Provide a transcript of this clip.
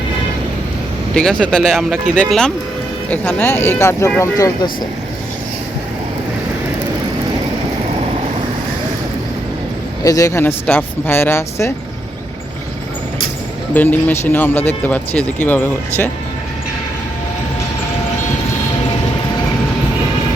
ঠিক আছে, তাহলে আমরা কি দেখলাম, এখানে এই কার্যক্রম চলতেছে। এই যে এখানে স্টাফ ভাইরা আছে, ভেন্ডিং মেশিনেও আমরা দেখতে পাচ্ছি যে কিভাবে হচ্ছে।